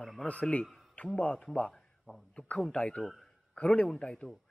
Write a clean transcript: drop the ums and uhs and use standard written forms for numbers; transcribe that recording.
ಮನಸ್ಸಲ್ಲಿ ತುಂಬ ತುಂಬ ದುಃಖ ಉಂಟಾಯಿತು, ಕರುಣೆ ಉಂಟಾಯಿತು.